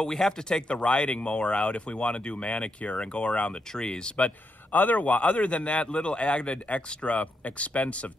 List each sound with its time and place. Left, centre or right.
0.1 s speech: centre
4.7 s speech: left